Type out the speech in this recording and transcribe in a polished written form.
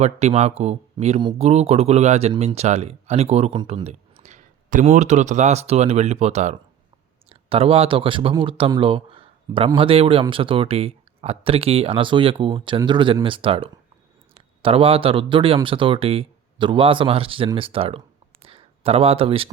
కాబట్టి మాకు మీరు ముగ్గురు కొడుకులుగా జన్మించాలి అని కోరుకుంటుంది. త్రిమూర్తులు తదాస్తు అని వెళ్ళిపోతారు. తరువాత ఒక శుభముహూర్తంలో బ్రహ్మదేవుడి అంశతోటి అత్రికి అనసూయకు చంద్రుడు జన్మిస్తాడు. తరువాత రుద్రుడి అంశతోటి దుర్వాస మహర్షి జన్మిస్తాడు. తర్వాత విష్ణు.